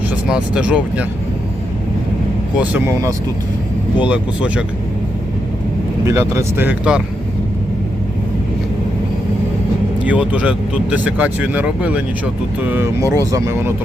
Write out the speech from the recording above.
16 жовтня. Косимо у нас тут поле кусочок біля 30 гектар. І от уже тут десикацію не робили нічого, тут морозами воно.